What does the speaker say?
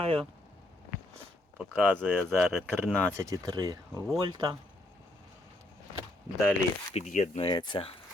Показує зараз 13,3 вольта. Далі під'єднується.